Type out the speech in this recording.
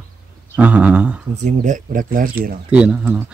ආහා. 300න් උඩ ගොඩක් වෙලාවට තියෙනවා. තියෙනවා.